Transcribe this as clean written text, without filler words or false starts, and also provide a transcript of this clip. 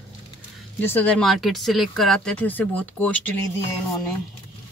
जो सदर मार्केट से लेकर आते थे उसे बहुत कॉस्टली दिए इन्होंने।